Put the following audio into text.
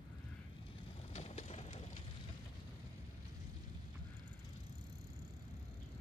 (no speech)